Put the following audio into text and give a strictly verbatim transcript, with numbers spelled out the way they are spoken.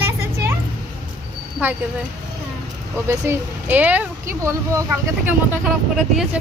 এসেছে। ভাইকে দে। ও বেশি এ কি বলবো, কালকে থেকে মাথা খারাপ করে দিয়েছে।